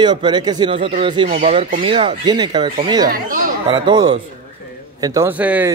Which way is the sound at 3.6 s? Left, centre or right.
Centre.